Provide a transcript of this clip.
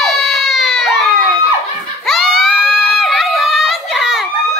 Ê, đã lên kìa.